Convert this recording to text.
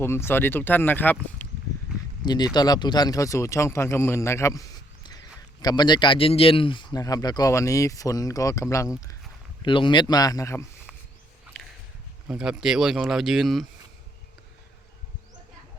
ผมสวัสดีทุกท่านนะครับ ยินดีต้อนรับทุกท่านเข้าสู่ช่องพังคำหมื่นนะครับ กับบรรยากาศเย็นๆนะครับ แล้วก็วันนี้ฝนก็กำลัง ลงเม็ดมานะครับ เจอ้วนของเรายืน